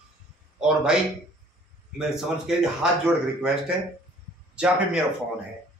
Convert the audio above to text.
और भाई, मैं समझ के हाथ जोड़ के रिक्वेस्ट है, जहाँ पे मेरा फ़ोन है।